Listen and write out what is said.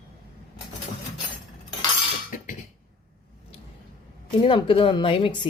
ഇനി നമുക്കിത് നന്നായി മിക്സ്.